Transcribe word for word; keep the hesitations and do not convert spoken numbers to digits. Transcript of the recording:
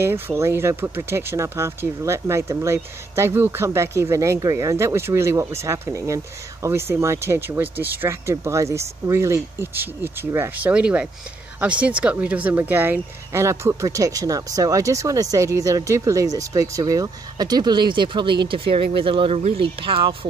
Careful and you don't put protection up after you've let, made them leave, they will come back even angrier. And that was really what was happening. And obviously my attention was distracted by this really itchy, itchy rash. So anyway, I've since got rid of them again, and I put protection up. So I just want to say to you that I do believe that spooks are real. I do believe they're probably interfering with a lot of really powerful